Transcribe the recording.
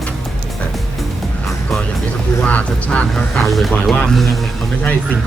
ครับก็อย่างที่ท่านผู้ว่าชัชชาตินะครับกล่าวอยู่บ่อยๆว่าเมืองเนี่ยมันไม่ใช่สิ่ง